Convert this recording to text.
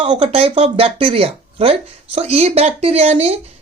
ఒక type of bacteria, right? So ఈ బ్యాక్టీరియాని